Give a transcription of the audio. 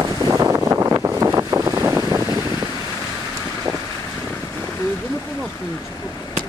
To jedziemy po moście, czy po...